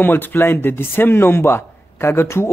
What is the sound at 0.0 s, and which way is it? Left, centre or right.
A man's voice, left.